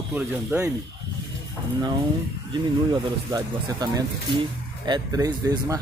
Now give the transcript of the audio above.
Altura de andaime não diminui a velocidade do assentamento, que é 3 vezes mais.